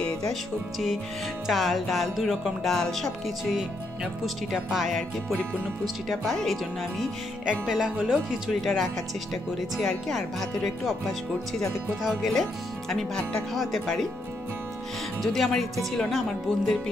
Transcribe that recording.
পেয়ে যায়। সবজি, চাল, ডাল, দুই রকম ডাল সব কিছুই পুষ্টিটা পায় আর কি, পরিপূর্ণ পুষ্টিটা পায়। এই জন্য আমি একবেলা হলেও খিচুড়িটা রাখার চেষ্টা করেছি আর কি। আর ভাতেরও একটু অভ্যাস করছি যাতে কোথাও গেলে আমি ভাতটা খাওয়াতে পারি। যদি আমার ইচ্ছা ছিল না আমার বোনদের।